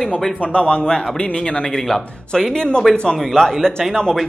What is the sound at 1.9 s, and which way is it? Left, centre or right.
Speech, centre.